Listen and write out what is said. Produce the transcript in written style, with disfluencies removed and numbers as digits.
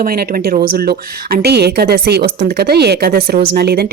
మైనటువంటి రోజుల్లో, అంటే ఏకాదశి వస్తుంది కదా, ఏకాదశి రోజున లేదంటే